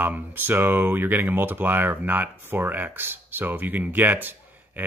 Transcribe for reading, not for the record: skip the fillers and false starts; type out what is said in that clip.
So you're getting a multiplier of not 4x. So if you can get